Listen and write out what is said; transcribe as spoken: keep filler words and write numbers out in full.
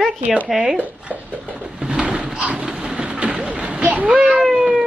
Becky, okay? Woo!